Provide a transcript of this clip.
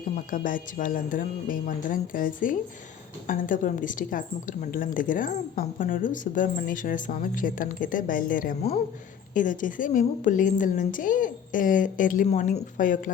మక్క బ్యాచ్ వాళ్ళందరం మేమందరం కలిసి అనంతపురం డిస్టిక్ ఆత్మకూరు మండలం దగ్గర పంపనూరు సుబ్రహ్మణ్యేశ్వర స్వామి క్షేత్రానికి అయితే బయలుదేరాము. ఇది వచ్చేసి మేము పులివెందుల నుంచి early morning 5 o'clock.